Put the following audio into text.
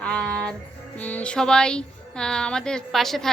আর সবাই আমাদের পাশে।